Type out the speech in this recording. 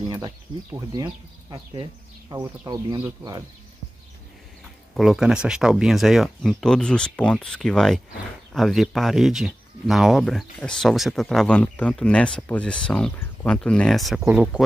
Daqui por dentro até a outra taubinha do outro lado. Colocando essas taubinhas aí, ó, em todos os pontos que vai haver parede na obra, é só você tá travando tanto nessa posição quanto nessa. Colocou